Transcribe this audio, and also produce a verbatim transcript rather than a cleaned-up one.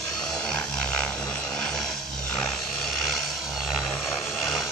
(no speech)